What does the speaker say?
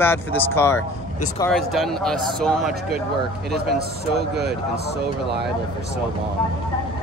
Bad for this car. This car has done us so much good work. It has been so good and so reliable for so long.